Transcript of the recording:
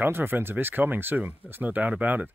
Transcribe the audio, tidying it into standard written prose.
Counteroffensive is coming soon, there's no doubt about it.